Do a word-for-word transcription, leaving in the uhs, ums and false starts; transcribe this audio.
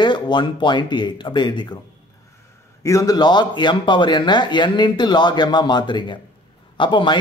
One point eight அப்படி எழுதிக்கிறோம். இது வந்து log m power என்ன, n into log m மாத்துறீங்க. அப்போ.